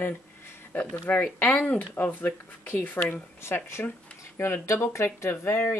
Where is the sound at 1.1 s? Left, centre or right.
Left.